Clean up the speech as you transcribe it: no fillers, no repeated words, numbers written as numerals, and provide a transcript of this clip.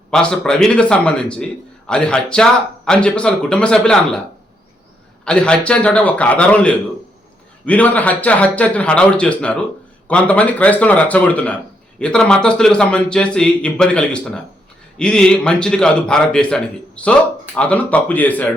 Pastor ప్రవీణ్కి సంబంధించి అది హత్య అని చెప్పేసి వాళ్ళ కుటుంబ సభ్యులే అనలా. అది హత్య అని చెప్పడం ఒక ఆధారం లేదు. వీళ్ళు మాత్రం హత్య హత్య అని హడావుడి చేస్తున్నారు. కొంతమంది క్రైస్తవులను రెచ్చగొడుతున్నారు, ఇతర మతస్థులకు సంబంధించేసి ఇబ్బంది కలిగిస్తున్నారు. ఇది మంచిది కాదు భారతదేశానికి. సో అతను తప్పు చేశాడు.